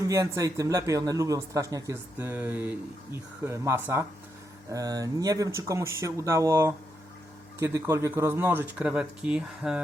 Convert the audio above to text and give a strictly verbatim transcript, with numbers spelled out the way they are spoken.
Więcej, tym lepiej. One lubią strasznie, jak jest ich masa. Nie wiem, czy komuś się udało kiedykolwiek rozmnożyć krewetki.